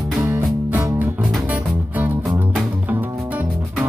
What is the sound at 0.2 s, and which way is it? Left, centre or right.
Music, right.